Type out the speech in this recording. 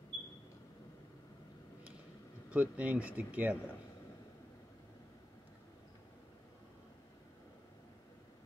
Put things together.